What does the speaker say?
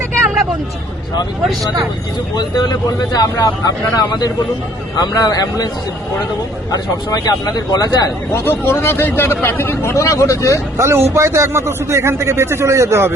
থেকে আমরা বঞ্চিত। পরিষ্কার। কিছু বলতে হলে বলবে যে আমরা, আপনারা আমাদের বলুন, আমরা অ্যাম্বুলেন্স করে দেবো। আর সবসময় কি আপনাদের বলা যায়? গত করোনাতে যে একটা প্রাকৃতিক ঘটনা ঘটেছে। তাহলে উপায় তো একমাত্র শুধু এখান থেকে বেঁচে চলে যেতে হবে।